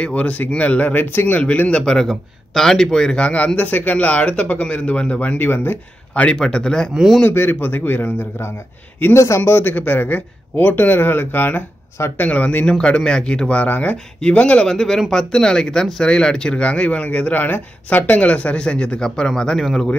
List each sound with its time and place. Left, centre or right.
0.0 s a man's voice: left
1.7 s speech: centre
2.0 s speech: centre; by 3.5 s left
3.5 s speech: left
5.4 s speech: left
6.1 s speech: left
6.4 s speech: centre
7.2 s a man's voice: left
9.1 s speech: left
9.4 s a man's voice: left
12.2 s a man's voice: left
14.7 s speech: centre; by 18.2 s left
18.2 s speech: left; by 19.9 s centre